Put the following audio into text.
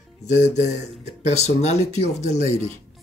The personality of the lady.